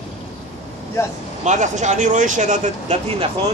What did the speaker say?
Yes. מה אתה חושב? אני רואה שאתה דתי, נכון?